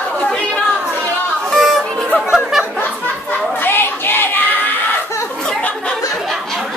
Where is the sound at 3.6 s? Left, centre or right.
Left.